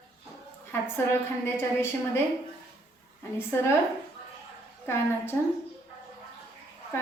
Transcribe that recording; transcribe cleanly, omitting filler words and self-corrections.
हात सरळ खांद्याच्या रेषेमध्ये आणि सरळ कानाच्या.